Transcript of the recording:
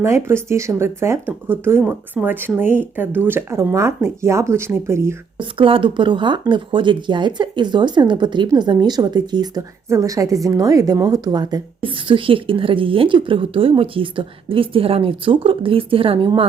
Найпростішим рецептом готуємо смачний та дуже ароматний яблучний пиріг. До складу пирога не входять яйця і зовсім не потрібно замішувати тісто. Залишайтесь зі мною, йдемо готувати. Із сухих інгредієнтів приготуємо тісто: 200 г цукру, 200 г масла.